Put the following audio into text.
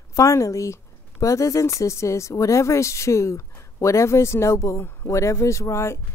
Finally, brothers and sisters, whatever is true, whatever is noble, whatever is right,